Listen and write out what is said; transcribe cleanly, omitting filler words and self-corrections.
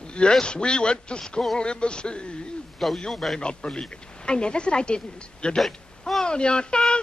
Yes, we went to school in the sea, though you may not believe it. I never said I didn't. You did. Hold your tongue.